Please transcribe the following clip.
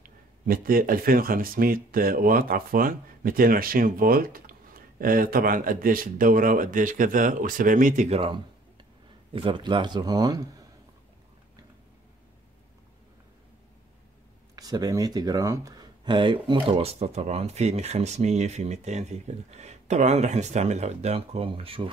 2500 واط عفوا، 220 فولت. طبعا قديش الدورة وقديش كذا، و700 جرام. إذا بتلاحظوا هون 700 جرام، هاي متوسطة طبعا، في 500، في 200، في كذا. طبعا رح نستعملها قدامكم ونشوف.